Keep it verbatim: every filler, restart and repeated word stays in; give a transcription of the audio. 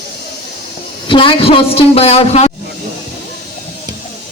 Flag hosting by our.